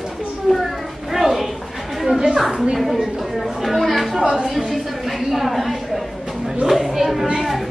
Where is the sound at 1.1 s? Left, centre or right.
Centre.